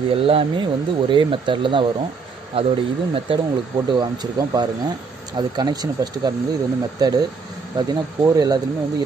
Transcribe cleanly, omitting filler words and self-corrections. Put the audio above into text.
இது எல்லாமே வந்து ஒரே மெத்தடில் தான் வரும். அதோட இது மெத்தடும் உங்களுக்கு போட்டு காமிச்சிருக்கோம் பாருங்கள். அது கனெக்ஷனை ஃபஸ்ட்டு காட்டுறது. இது வந்து மெத்தடு பார்த்தீங்கன்னா கோர் எல்லாத்துலேயுமே வந்து.